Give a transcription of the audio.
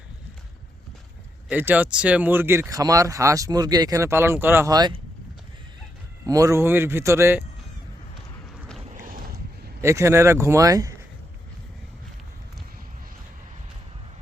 এটা হচ্ছে মুরগির খামার, হাঁস মুরগি এখানে পালন করা হয় মরুভূমির ভিতরে। এখানে এরা ঘুমায়।